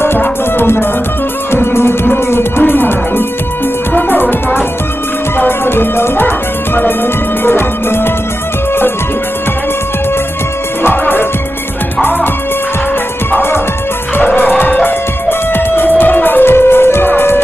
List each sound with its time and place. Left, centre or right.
0.0 s music: left
10.8 s music: left
13.3 s music: left
14.2 s music: left